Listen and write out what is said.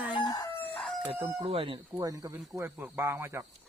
แต่ต้นกล้วยเนี่ยกล้วยนี่ก็เป็นกล้วยเปลือกบางมาจาก